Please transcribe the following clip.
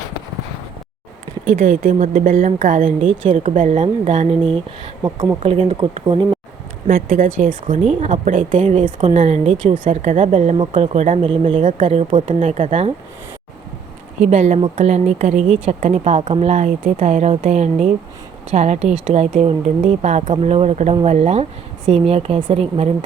ఇదైతే ముద్ద బెల్లం కాదండి, చెరుకు బెల్లం. దానిని ముక్క ముక్కల కింద కొట్టుకొని మెత్తగా చేసుకొని అప్పుడైతే వేసుకున్నానండి. చూసారు కదా, బెల్లం ముక్కలు కూడా మెల్లిమెల్లిగా కరిగిపోతున్నాయి కదా. ఈ బెల్లం ముక్కలన్నీ కరిగి చక్కని పాకంలా అయితే తయారవుతాయండి. చాలా టేస్ట్గా అయితే ఉంటుంది. ఈ పాకంలో ఉడకడం వల్ల సేమియా కేసరి మరింత.